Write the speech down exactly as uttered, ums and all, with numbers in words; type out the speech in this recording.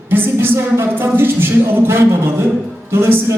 Bizi biz olmaktan hiçbir şey alıkoymamalı. Dolayısıyla